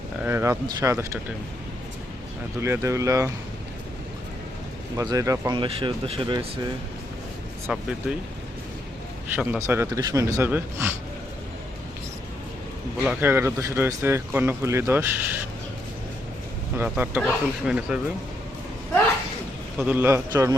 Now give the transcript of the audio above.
রাত 10:30 টাইম। দুলিয়া দেউলা বাজাইরা পাঙ্গাসের উদ্দেশ্যে রয়েছে 26/2 সন্ধ্যা 6টা 30 মিনিট ছাড়বে। বোলাখেয়াঘাটের উদ্দেশ্যে রয়েছে কর্ণফুলী 10, রাত 8টা 45 মিনিট ছাড়বে। ফতুল্লা চর।